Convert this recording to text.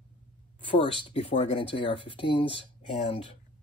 First, before I got into AR-15s and